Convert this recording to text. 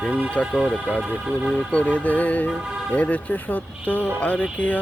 চিন্তা কর, কাজ শুরু করে দে, এর চেয়ে সত্য আর কি।